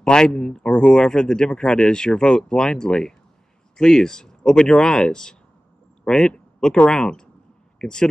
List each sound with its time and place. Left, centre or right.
0.0 s a man's voice: centre